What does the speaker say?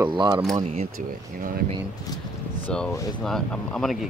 A lot of money into it, you know what I mean? So it's not, I'm gonna get